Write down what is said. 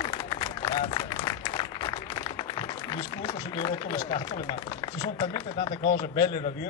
Grazie. Mi scuso se vi ho rotto le scatole, ma ci sono talmente tante cose belle da dire.